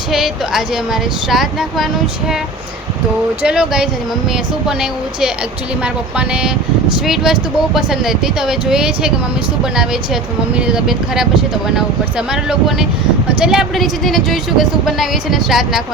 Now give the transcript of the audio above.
છે. તો આજે અમારે શ્રાદ્ધ નાખવાનું છે. તો ચલો ગાઈસ, આજે મમ્મીએ શું બનાવ્યું છે? એકચ્યુઅલી મારા પપ્પાને સ્વીટ વસ્તુ બહુ પસંદ હતી, તો હવે જોઈએ છે કે મમ્મી શું બનાવે છે અથવા મમ્મીની તબિયત ખરાબ હશે તો બનાવવું પડશે અમારા લોકોને. ચલો, આપણે નીચે જઈને જોઈશું કે શું બનાવીએ છીએ અને શ્રાદ્ધ નાખવાનું.